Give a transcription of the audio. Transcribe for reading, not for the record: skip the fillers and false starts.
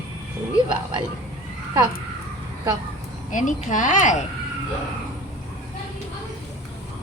ওরে বাবালে, খাও খাও। এনি খায়।